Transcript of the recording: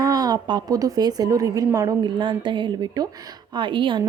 ಪಾಪುದು face ಎಲ್ಲೂ reveal ಮಾಡೋಂಗಿಲ್ಲ ಅಂತ ಹೇಳಿಬಿಟ್ಟು ಈ.